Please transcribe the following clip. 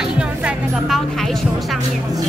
应用在那个包台球上面。